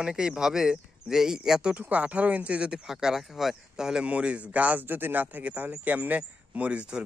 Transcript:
অনেকেই ভাবে যে এই এতটুকু 18 ইঞ্চি যদি ফাঁকা রাখা হয় তাহলে মরিচ গাছ যদি না থাকে তাহলে কেমনে মরিচ ধরবে।